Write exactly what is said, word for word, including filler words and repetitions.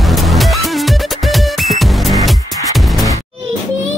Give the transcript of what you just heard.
(no speech)